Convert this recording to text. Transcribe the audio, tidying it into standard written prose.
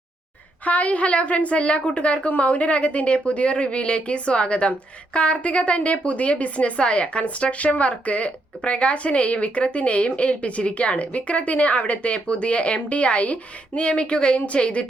Hi hello friends, എല്ലാ കൂട്ടുകാർക്കും മൗനരാഗത്തിന്റെ പുതിയ റിവ്യൂയിലേക്ക് സ്വാഗതം. കാർത്തിക തന്റെ പുതിയ ബിസിനസ്സായ കൺസ്ട്രക്ഷൻ വർക്ക് പ്രകാശനെയും വിക്രത്തിനെയും ഏൽപ്പിച്ചിരിക്കുകയാണ്. വിക്രത്തിനെ അവിടുത്തെ പുതിയ MD ആയി നിയമിക്കുകയും ചെയ്തിട്ടുണ്ട്.